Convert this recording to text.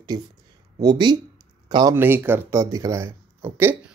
वो भी काम नहीं करता दिख रहा है। ओके।